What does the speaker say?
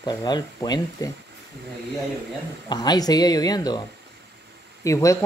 Para el lado del puente. Y seguía lloviendo. Ajá, y seguía lloviendo. Y fue